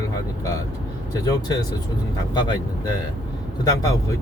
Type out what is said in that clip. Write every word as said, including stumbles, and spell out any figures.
하니까 제조업체에서 주는 단가가 있는데 그 단가가 거의.